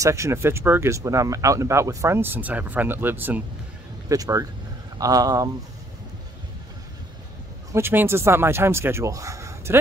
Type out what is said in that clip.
Section of Fitchburg is when I'm out and about with friends, since I have a friend that lives in Fitchburg. Which means it's not my time schedule.